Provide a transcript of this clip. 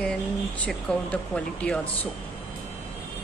Can check out the quality also.